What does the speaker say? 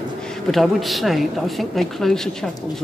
But I would say, I think they close the chapels.